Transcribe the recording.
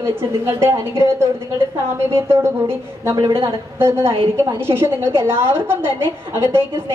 വെച്ച് നിങ്ങളുടെ അനുഗ്രഹത്തോട്, നിങ്ങളുടെ സാമീപ്യത്തോടു കൂടി നമ്മളിവിടെ നടത്തുന്നതായിരിക്കും. അതിനുശേഷം നിങ്ങൾക്ക് എല്ലാവർക്കും തന്നെ അകത്തേക്ക്.